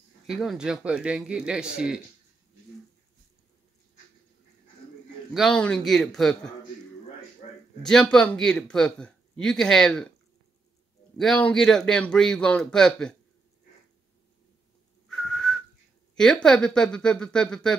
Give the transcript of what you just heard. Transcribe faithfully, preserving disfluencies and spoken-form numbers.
He gonna jump up there and get that shit. Go on and get it, puppy. Jump up and get it, puppy. You can have it. Go on, get up there and breathe on it, puppy. Here, puppy, puppy, puppy, puppy, puppy.